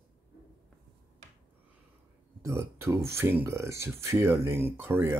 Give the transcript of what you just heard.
The Two Fingers Feeling Korea.